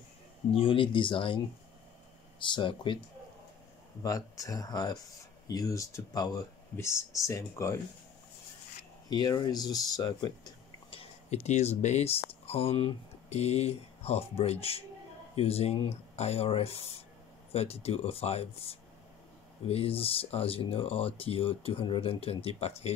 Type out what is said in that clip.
Newly designed circuit that I've used to power this same coil. Here is the circuit. It is based on a half bridge using IRF3205. These, as you know, are TO220 package.